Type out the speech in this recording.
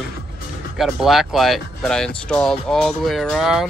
Got a black light that I installed all the way around.